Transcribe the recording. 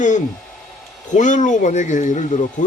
고열로 만약에 예를 들어.